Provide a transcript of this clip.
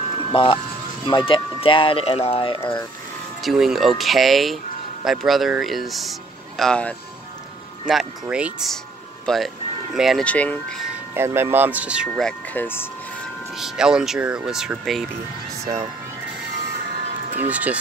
My dad and I are doing okay. My brother is not great, but managing. And my mom's just a wreck because Ellinger was her baby, so he was just